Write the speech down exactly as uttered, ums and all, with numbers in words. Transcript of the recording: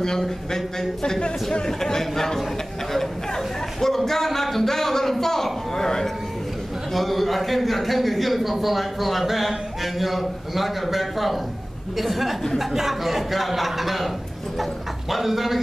You know, they, they, they, they down. Well, if God knocked them down, let them fall. All right. You know, I can't, I can't get healing from, from, my, from my back, and you know, and I got a back problem. Because God knocked them down. Why does that make